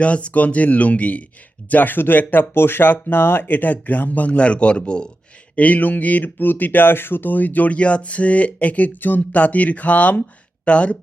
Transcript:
সিরাজগঞ্জের লুঙ্গি, যা শুধু একটা পোশাক না, এটা গ্রাম বাংলার গর্ব। এই লুঙ্গির প্রতিটা সুতোয় জড়িয়ে আছে এক একজন তাঁতির ঘাম, তার।